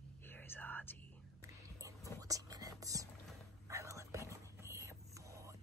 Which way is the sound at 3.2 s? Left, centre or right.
Centre.